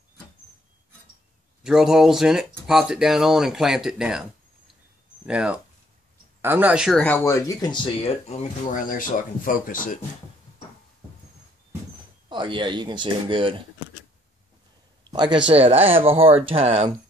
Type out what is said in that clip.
Drilled holes in it, popped it down on, and clamped it down. Now, I'm not sure how well you can see it. Let me come around there so I can focus it. Oh yeah, you can see them good. Like I said, I have a hard time.